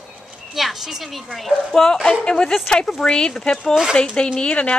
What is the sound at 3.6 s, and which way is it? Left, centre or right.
Speech, centre.